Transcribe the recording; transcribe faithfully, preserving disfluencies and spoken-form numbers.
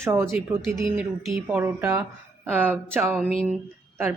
সহজেই প্রতিদিন রুটি, পরোটা, চাউমিন, তার।